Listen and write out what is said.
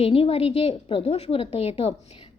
शनिवारी जे प्रदोष व्रत येतं.